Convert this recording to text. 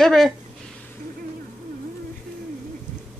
Bear.